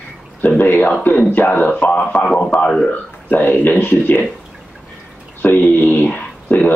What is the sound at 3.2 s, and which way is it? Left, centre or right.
Speech, left.